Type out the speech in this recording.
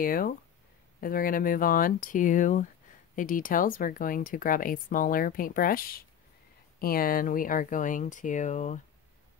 As we're going to move on to the details, we're going to grab a smaller paintbrush and we are going to